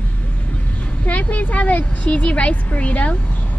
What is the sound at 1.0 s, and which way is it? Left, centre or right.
A woman's voice, left.